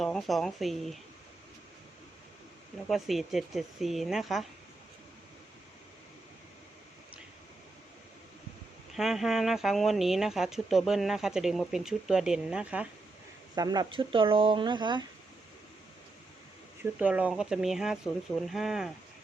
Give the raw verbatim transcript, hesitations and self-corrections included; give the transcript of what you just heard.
สองสองสี่ แล้วก็สี่เจ็ดเจ็ดสี่นะคะ ห้าห้านะคะงวดนี้นะคะ ชุดตัวเบิ้ลนะคะ จะดึงมาเป็นชุดตัวเด่นนะคะ สำหรับชุดตัวรองนะคะ ชุดตัวรองก็จะมีห้าศูนย์ศูนย์ห้า